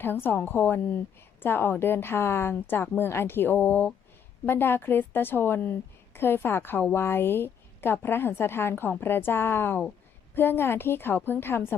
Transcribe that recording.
ทั้งสองคนจะออกเดินทางจากเมืองอันทิโอก บรรดาคริสตชนเคยฝากเขาไว้กับพระหรรษทานของพระเจ้า เพื่องานที่เขาเพิ่งทำ